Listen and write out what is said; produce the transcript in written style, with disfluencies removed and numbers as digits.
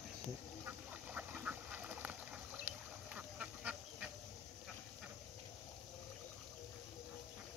(no speech)